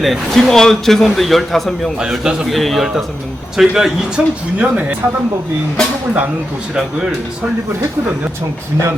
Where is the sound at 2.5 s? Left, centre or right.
Centre; by 4.9 s right.